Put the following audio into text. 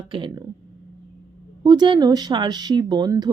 কেন? ও যেন সার্সি বন্ধ।